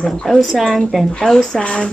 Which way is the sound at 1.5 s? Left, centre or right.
Left.